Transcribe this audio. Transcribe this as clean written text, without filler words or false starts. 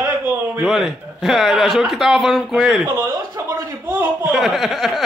Johnny, ele achou que tava falando com ele. Falou, eu chamando de burro, porra.